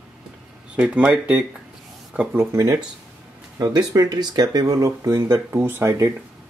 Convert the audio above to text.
So it might take a couple of minutes. Now this printer is capable of doing the two-sided.